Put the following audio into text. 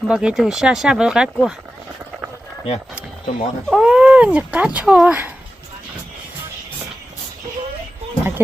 Bỏ cái thủ xa xa vào cái cua. Nha, cho món. Ô, nhặt cá chô.